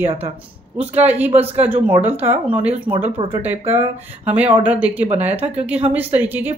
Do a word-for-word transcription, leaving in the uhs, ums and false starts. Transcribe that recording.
था। उसका ई बस का जो मॉडल था, उन्होंने उस मॉडल प्रोटोटाइप का हमें ऑर्डर दे के बनाया था, क्योंकि हम इस तरीके के।